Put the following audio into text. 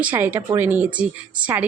শাড়িটা পরে নিয়েছি। শাড়ি।